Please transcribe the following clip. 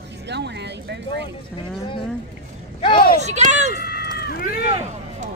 She's going, Allie. You better be ready. Mm-hmm. Go! She goes!